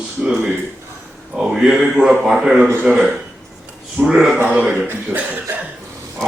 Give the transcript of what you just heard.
ಪುಸ್ತಕದಲ್ಲಿ ಅವ್ರು ಏನೇ ಕೂಡ ಪಾಠ ಹೇಳಬೇಕಾದ್ರೆ ಸುಳ್ಳು ಹೇಳಕ್ಕಾಗಲ್ಲ ಈಗ ಟೀಚರ್ಸ್.